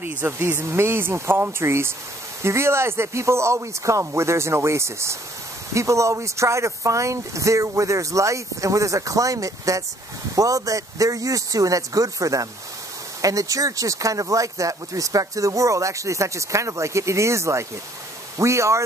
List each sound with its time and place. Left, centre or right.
0.0 s speech: right